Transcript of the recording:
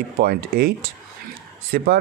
5.8.